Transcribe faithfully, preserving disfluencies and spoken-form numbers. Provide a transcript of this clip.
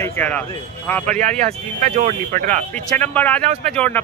कह रहा। हाँ पर यार ये हसीन पे जोड़ नहीं पड़ रहा, पीछे नंबर आ जा उसमें जोड़ना।